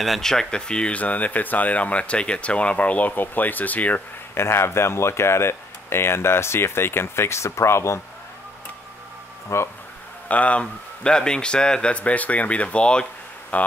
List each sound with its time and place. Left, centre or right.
0.0 s speech: centre
1.0 s speech: left
4.4 s speech: left
9.5 s speech: left
10.2 s a man's voice: left